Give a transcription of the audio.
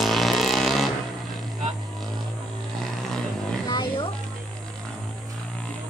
Ha? Layo.